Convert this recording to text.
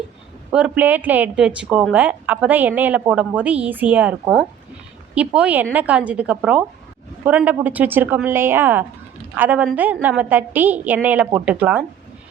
ஒரு பிளேட்டில் எடுத்து வச்சுக்கோங்க. அப்போ தான் எண்ணெயில் போடும்போது ஈஸியாக இருக்கும். இப்போது எண்ணெய் காஞ்சதுக்கப்புறம் உருண்டை பிடிச்சி வச்சுருக்கோம் இல்லையா, அதை வந்து நம்ம தட்டி எண்ணெயில் போட்டுக்கலாம்.